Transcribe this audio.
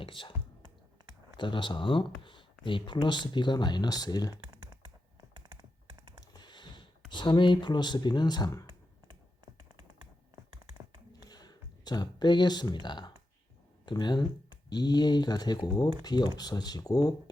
얘기죠. 따라서 a 플러스 b가 마이너스 1, 3a 플러스 b는 3. 자, 빼겠습니다. 그러면 2a가 되고 b 없어지고.